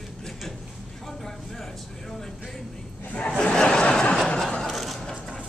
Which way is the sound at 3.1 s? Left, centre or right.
Left.